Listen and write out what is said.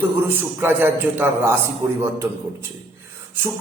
গুরু শুক্রাচার্য তার রাশি পরিবর্তন করছে।